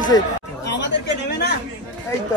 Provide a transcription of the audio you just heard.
আমাদেরকে নেবে না। এই তো।